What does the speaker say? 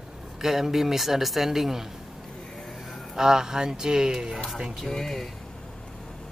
Can be misunderstanding. Yeah. Ah, Hance. Yes, thank you.